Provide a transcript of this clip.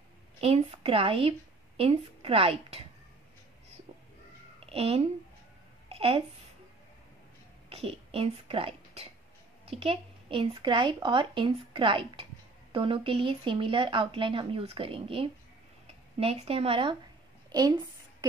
Inscribe, inscribed, NSK, inscribed, ठीक है। Inscribe और इंस्क्राइब्ड दोनों के लिए सिमिलर आउटलाइन हम यूज करेंगे। नेक्स्ट है हमारा।